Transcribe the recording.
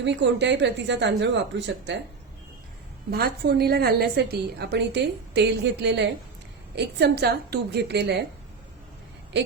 तुम्ही कोणत्याही प्रतीचा तांदूळ वापरू शकताय. भात फोडणीला घालण्यासाठी आपण इथे तेल घेतलेलं आहे, 1 चमचा तूप घेतलेलं आहे.